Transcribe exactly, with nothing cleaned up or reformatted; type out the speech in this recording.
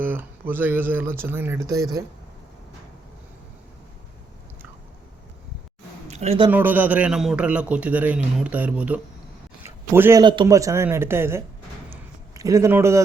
ಪೂಜೆ ಗೀಜೆ ಎಲ್ಲ ಚೆನ್ನಾಗಿ ನಡೀತಾ ಇದೆ. ಅಲ್ಲಿಂದ ನೋಡೋದಾದರೆ ನಮ್ಮ ಹುಡ್ರೆಲ್ಲ ಕೂತಿದ್ದಾರೆ, ನೀವು ನೋಡ್ತಾ ಇರ್ಬೋದು. ಪೂಜೆ ಎಲ್ಲ ತುಂಬ ಚೆನ್ನಾಗಿ ನಡೀತಾ ಇದೆ. ಇಲ್ಲಿಂದ ನೋಡೋದಾದ್ರೆ.